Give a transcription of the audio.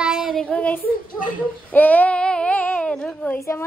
देखो गाइस, ए रुको, इसे।